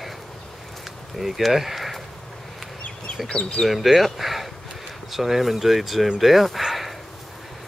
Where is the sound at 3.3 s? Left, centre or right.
Centre.